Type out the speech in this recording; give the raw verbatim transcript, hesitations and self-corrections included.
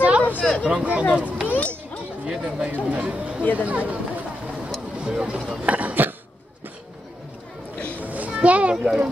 Krąg honoru. Jeden na jednego. Jeden na jednego. Nie wiem.